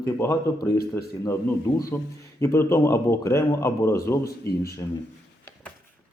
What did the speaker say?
Багато пристрастей на одну душу, і при тому або окремо, або разом з іншими.